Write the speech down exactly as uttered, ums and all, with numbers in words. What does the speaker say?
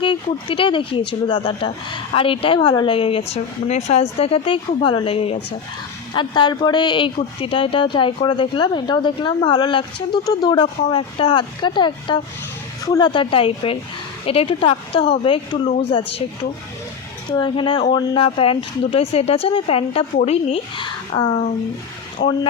এই কুর্তিটাই দেখিয়েছিলো দাদাটা, আর এটাই ভালো লেগে গেছে, মানে ফার্স্ট দেখাতেই খুব ভালো লেগে গেছে। আর তারপরে এই কুর্তিটা, এটা ট্রাই করে দেখলাম, এটাও দেখলাম ভালো লাগছে। দুটো দুরকম, একটা হাত কাটা, একটা ফুল হাতা টাইপের। এটা একটু টাকতে হবে, একটু লুজ আছে একটু। তো এখানে ওড়না প্যান্ট দুটোই সেট আছে। আমি প্যান্টটা পরিনি, ওড়না।